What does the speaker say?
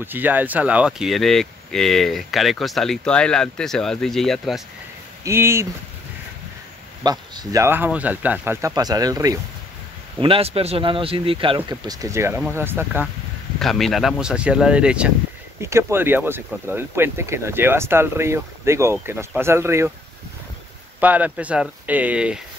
Cuchilla del Salado, aquí viene Care Costalito adelante, Sebas DJ atrás. Y vamos, ya bajamos al plan, falta pasar el río. Unas personas nos indicaron que pues que llegáramos hasta acá, camináramos hacia la derecha y que podríamos encontrar el puente que nos lleva hasta el río, digo, que nos pasa el río, para empezar.